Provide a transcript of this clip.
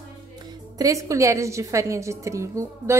3 colheres de farinha de trigo,